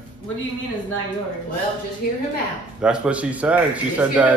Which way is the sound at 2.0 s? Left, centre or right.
Left.